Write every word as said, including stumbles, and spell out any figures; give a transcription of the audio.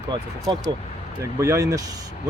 По факту, якби я і не ж.